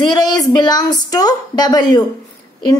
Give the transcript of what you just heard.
0 is belongs to W.